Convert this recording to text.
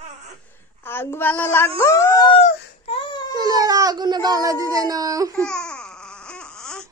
आगो बाल्न लाग्यो, आगो नै बाल्न दिँदैन।